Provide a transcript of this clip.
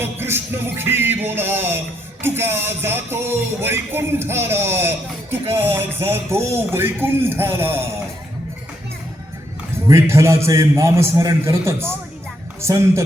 कृष्णमुखी बोला, तुका जातो वैकुंठाला, तुका जातो वैकुंठाला. विठ्ठलाचे नामस्मरण करतच संत.